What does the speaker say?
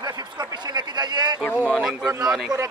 Good morning, good morning.